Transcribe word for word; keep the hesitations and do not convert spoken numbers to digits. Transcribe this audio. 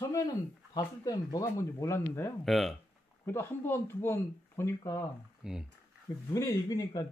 처음에는 봤을 때는 뭐가 뭔지 몰랐는데요. 예. 그래도 한 번, 두 번 보니까 음. 그 눈에 익으니까.